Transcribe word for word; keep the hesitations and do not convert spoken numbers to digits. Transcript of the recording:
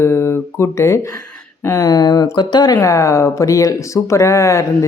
கூட்டு, கொத்தவரங்காய் பொரியல் சூப்பராக இருந்துச்சு.